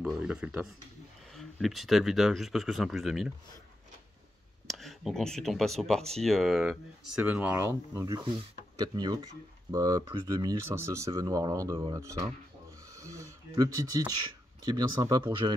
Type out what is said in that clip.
Bah, il a fait le taf. Les petites Alvida, juste parce que c'est un plus 2000. Donc ensuite on passe aux parties Seven Warlord. Donc du coup, 4 Mihawk, bah, plus 2000, 5 Seven Warlord, voilà tout ça. Le petit Teach qui est bien sympa pour gérer.